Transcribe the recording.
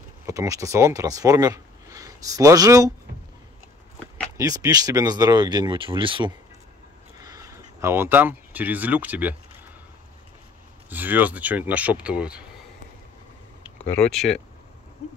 Потому что салон трансформер. Сложил и спишь себе на здоровье где-нибудь в лесу. А вон там через люк тебе звезды что-нибудь нашептывают. Короче,